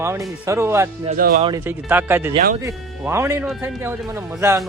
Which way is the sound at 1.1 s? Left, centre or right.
Right.